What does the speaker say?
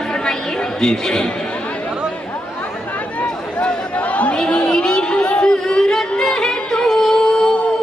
फरमाइए। जी। मेरी हसरत है तू।